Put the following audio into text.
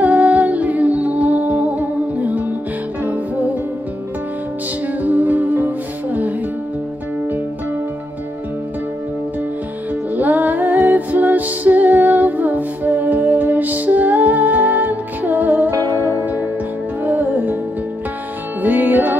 Early morning I woke to find lifeless silver face uncovered. The